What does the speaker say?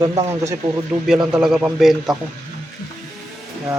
Ganda nga kasi puro dubia lang talaga pambenta ko. Kaya